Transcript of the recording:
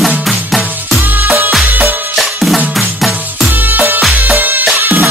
(no speech)